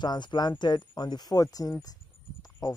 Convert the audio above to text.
Transplanted on the 14th of